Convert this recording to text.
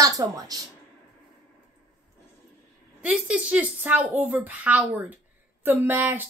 Not so much. This is just how overpowered the Mash.